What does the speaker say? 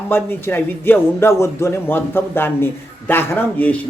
సంబంధించిన విద్య ఉండవద్దు అని మొత్తం దాన్ని దహనం చేసిన.